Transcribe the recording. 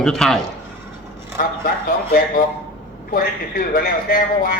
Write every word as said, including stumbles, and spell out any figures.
สุดท้าย ครับตัดสองแปดออกผู้ใดสิซื้อก็แล้วแต่เพราะว่า